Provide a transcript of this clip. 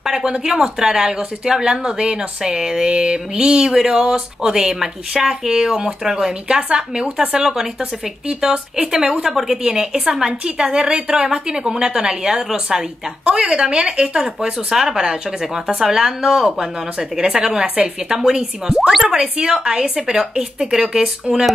Para cuando quiero mostrar algo, si estoy hablando de, no sé, de libros o de maquillaje o muestro algo de mi casa, me gusta hacerlo con estos efectitos. Este me gusta porque tiene esas manchitas de retro, además tiene como una tonalidad rosadita. Obvio que también estos los podés usar para, yo qué sé, cuando estás hablando o cuando, no sé, te querés sacar una selfie. Están buenísimos. Otro parecido a ese, pero este creo que es uno de